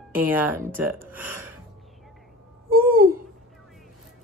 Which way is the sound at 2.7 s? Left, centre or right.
Right.